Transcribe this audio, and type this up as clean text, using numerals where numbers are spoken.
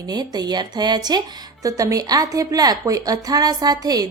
તૈયાર થયા છે. તો તમે આ થેપલા કોઈ અથાણા સાથે,